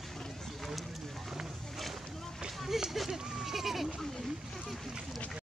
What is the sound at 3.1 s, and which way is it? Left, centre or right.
Sheep, centre.